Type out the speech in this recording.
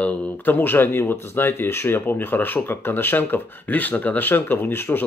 К тому же они, вот знаете, еще я помню хорошо, как Конашенков, лично Конашенков уничтожил